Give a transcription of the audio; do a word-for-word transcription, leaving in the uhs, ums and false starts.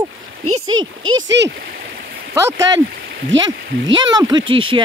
Ici, ici. Falcon, viens, viens mon petit chien.